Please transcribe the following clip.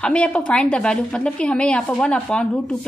हमें यहाँ पर find the value, मतलब कि हमें यहाँ पर 1 upon root 2।